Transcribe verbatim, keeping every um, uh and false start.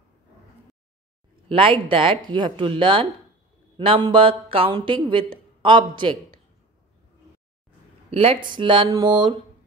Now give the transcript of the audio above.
Like that, you have to learn number counting with object. Let's learn more.